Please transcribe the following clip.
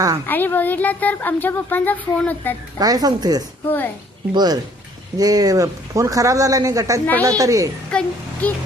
आणि बघितला तर आमच्या पप्पांचा फोन होता. काय सांगतेस? होय. बर, म्हणजे फोन खराब झाला नाही, गटात पडला तरी? की.